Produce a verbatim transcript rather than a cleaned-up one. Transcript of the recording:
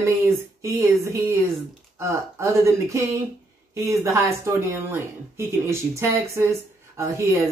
Means he is, he is uh, other than the king, he is the highest authority in the land. He can issue taxes. Uh, he has.